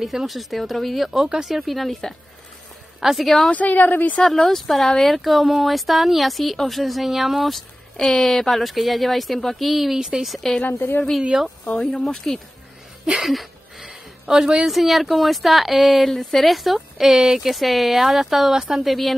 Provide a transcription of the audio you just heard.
Finalicemos este otro vídeo o casi al finalizar. Así que vamos a ir a revisarlos para ver cómo están y así os enseñamos, para los que ya lleváis tiempo aquí y visteis el anterior vídeo, hoy los mosquitos. Os voy a enseñar cómo está el cerezo, que se ha adaptado bastante bien.